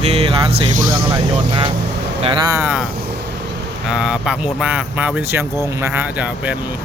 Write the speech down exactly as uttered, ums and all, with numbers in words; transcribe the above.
ที่ร้านสีบุญเรืองอะไหล่ยนต์นะฮะแต่ถ้า อ่าปักหมุดมามาวินเชียงกงนะฮะจะเป็น